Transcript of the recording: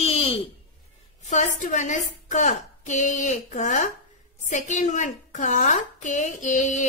First one is K, K-A K. Second one Ka, K-A-A.